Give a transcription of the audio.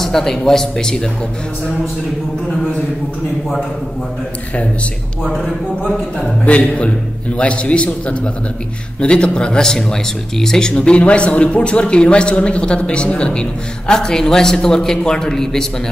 تا ته invoice پیسې درکوم. مثلا اوس ریپورټونه به ریپورټونه quarter په quarter. خیر وسه. Quarter report ورکړي تا ته. بالکل، invoice چې وي ورته ته به درکړي، نو دې ته progress invoice ویل کېږي، صحیح شو؟ نو به invoice او report چې ورکړي، invoice چې ورنه کړي، خو تا ته پیسې نه درکوي. نو هغه invoice ته ورکړي quarterly base باندې.